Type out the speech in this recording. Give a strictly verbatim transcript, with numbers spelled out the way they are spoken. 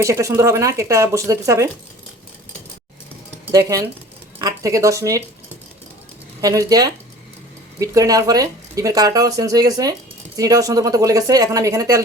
বেশি একটা সুন্দর হবে না, কেকটা বসে যেতে চাবে। দেখেন আট থেকে দশ minute hand whisk দিয়ে বিট করে নেওয়ার পরে ডিমের কালারটাও চেঞ্জ হয়ে গেছে, চিনিটাও সুন্দর মতো গলে গেছে। এখন আমি এখানে তেল।